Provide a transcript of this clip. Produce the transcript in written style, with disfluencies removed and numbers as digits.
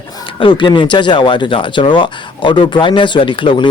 အဲ့လိုပြန်ပြန်ကျကျသွားတဲ့အတွက်ကြောင့်ကျွန်တော်တို့က auto brightness ဆိုတဲ့ဒီ ခလုတ်ကလေး။